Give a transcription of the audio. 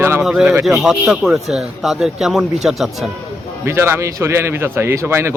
যে হত্যা করেছে তাদের কেমন বিচার চাচ্ছেন? বিচার আমি শরিয়া আইনে বিচার চাই, এইসব আইনে।